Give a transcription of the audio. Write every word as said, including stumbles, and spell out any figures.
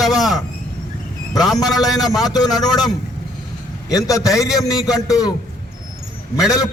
బ్రాహ్మణులైన మాతో నడవడం ఎంత ధైర్యం నీకంటూ మెడలు.